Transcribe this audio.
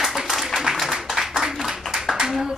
山口。